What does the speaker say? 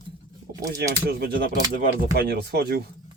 Bo później on się już będzie naprawdę bardzo fajnie rozchodził.